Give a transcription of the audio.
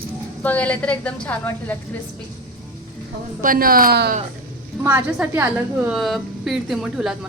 बघायला तर एकदम छान वाटलेलं क्रिस्पी, पण माझ्यासाठी अलग पीठ ते ठेवलात.